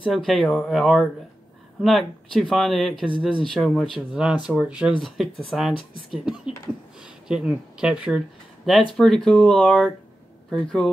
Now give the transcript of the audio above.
It's okay art. I'm not too fond of it because it doesn't show much of the dinosaur. It shows like the scientists getting captured. That's pretty cool art. Pretty cool.